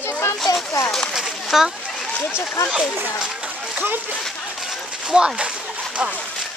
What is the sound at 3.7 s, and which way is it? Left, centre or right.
Speech, right.